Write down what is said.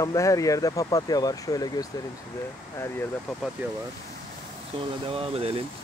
Her yerde papatya var. Şöyle göstereyim size. Her yerde papatya var. Sonra devam edelim.